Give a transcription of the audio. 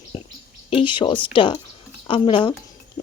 এই সসটা আমরা।